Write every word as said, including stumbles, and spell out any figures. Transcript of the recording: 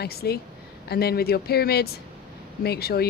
Nicely. And then with your pyramid, make sure you